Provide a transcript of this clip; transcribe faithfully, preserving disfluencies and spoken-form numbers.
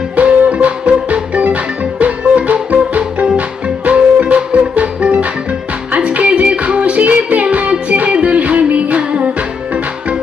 আজকে যে খুশিতে নাচে দুলহানিয়া।